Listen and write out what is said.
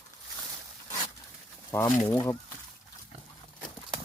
ฟาร์มหมูครับ